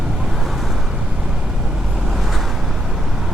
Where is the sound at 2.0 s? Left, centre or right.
Centre.